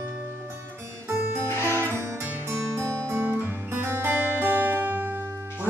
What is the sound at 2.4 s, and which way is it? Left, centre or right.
Music, right.